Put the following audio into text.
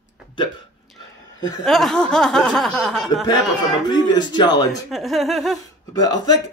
Dip the pepper from the previous challenge. But I think